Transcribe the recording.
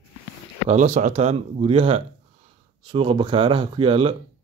Waad la socotaan guryaha suuqa Bakaaraha ku yaala.